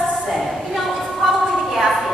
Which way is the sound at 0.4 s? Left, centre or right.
Centre.